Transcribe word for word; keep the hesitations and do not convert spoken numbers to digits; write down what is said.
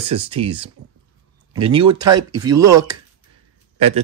S S Ts. The newer type, if you look at the